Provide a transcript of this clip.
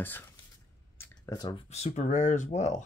That's a super rare as well.